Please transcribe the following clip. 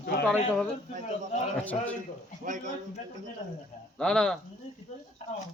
2টা 2:30 হবে। আচ্ছা। না না।